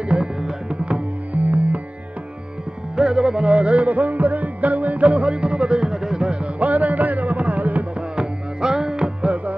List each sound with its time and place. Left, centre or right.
0.1 s music: right
1.3 s music: right
3.0 s music: centre
6.4 s music: right
8.2 s music: centre